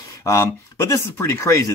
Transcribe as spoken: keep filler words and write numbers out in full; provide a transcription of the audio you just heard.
Um, but this is pretty crazy.